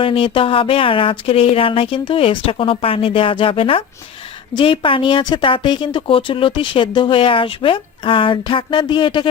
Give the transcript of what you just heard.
নিতে হবে। আর আজকের এই রান্নায় কিন্তু এক্সট্রা কোনো পানি দেওয়া যাবে না, যেই পানি আছে তাতেই কিন্তু কচুরলতি সেদ্ধ হয়ে আসবে। আর ঢাকনা দিয়ে এটাকে